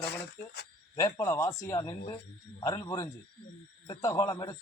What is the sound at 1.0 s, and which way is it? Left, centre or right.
A man's voice, centre.